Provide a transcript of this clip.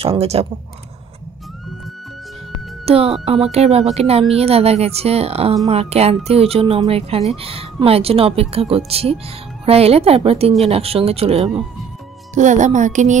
সঙ্গে যাব। তো আমাকে আর বাবাকে নামিয়ে দাদা গেছে মাকে আনতে, ওই জন্য আমরা এখানে মায়ের জন্য অপেক্ষা করছি। ওরা এলে তারপরে তিনজন একসঙ্গে চলে যাব। তো দাদা মাকে নিয়ে